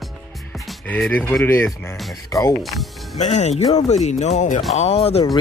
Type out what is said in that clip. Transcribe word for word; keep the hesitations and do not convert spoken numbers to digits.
It is what it is, man. Let's go. Man, you already know all the